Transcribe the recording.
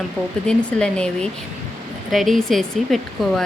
పోపు దినుసులు అనేవి రెడీ చేసి పెట్టుకోవాలి.